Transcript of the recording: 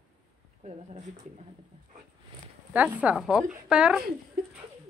Koitetaan saada hyppimään nyt. Tässä on Hopper.